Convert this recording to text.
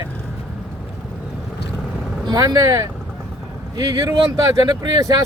ಮಾನ್ಯ ಈಗಿರುವಂಥ ಜನಪ್ರಿಯ ಶಾಸಕ.